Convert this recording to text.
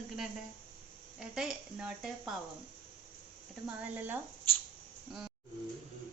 നിൽക്കണേട്ടെ ഏട്ടെ നോട്ടെ പാവം. ഏട്ടൻ പാവല്ലല്ലോ.